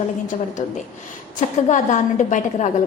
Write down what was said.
తొలగించబడుతుంది. చక్కగా దాని నుండి బయటకు రాగలుగుతారు.